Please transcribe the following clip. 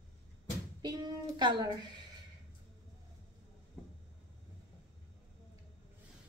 Pink colour.